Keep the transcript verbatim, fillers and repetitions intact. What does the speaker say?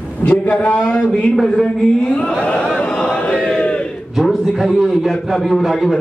जयकारा वीर बजरंगी। जोश दिखाइए, यात्रा भी और आगे बढ़।